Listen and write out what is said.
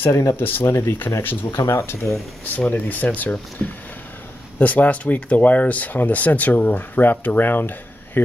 Setting up the salinity connections, we'll come out to the salinity sensor. This last week, the wires on the sensor were wrapped around here.